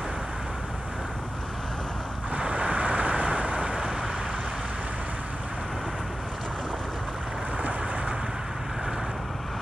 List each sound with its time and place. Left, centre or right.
2.3 s vehicle: right
3.7 s vehicle: centre